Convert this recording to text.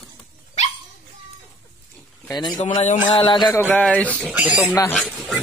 Kainin ko muna yung mga alaga ko, guys. Gutom na.